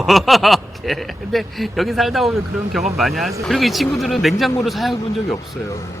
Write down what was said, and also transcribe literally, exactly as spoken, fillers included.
오케이. 근데 여기 살다 보면 그런 경험 많이 하세요. 그리고 이 친구들은 냉장고를 사용해 본 적이 없어요.